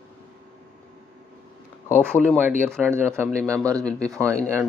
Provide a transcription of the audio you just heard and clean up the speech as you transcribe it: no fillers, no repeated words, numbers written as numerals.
Hopefully my dear friends and family members will be fine and